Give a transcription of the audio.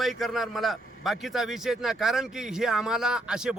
करणार, मला बाकीचा विषयच नाही, कारण की हे आम्हाला असे.